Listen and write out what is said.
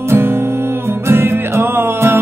Ooh, baby, all I